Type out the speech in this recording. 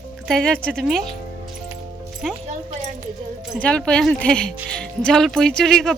কোথায় যাচ্ছ তুমি? হ্যাঁ, জলপাই আনতে। জলপাই চুরি।